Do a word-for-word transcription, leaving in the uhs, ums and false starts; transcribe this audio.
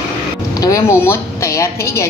હવે મોમોજ તૈયાર થઈ ગયા.